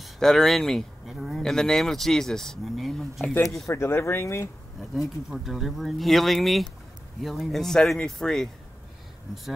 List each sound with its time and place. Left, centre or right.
0.0 s speech: centre
3.6 s speech: left
5.3 s speech: centre